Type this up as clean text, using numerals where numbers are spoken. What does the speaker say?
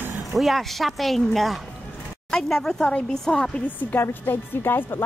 We are shopping. I never thought I'd be so happy to see garbage bags, you guys, but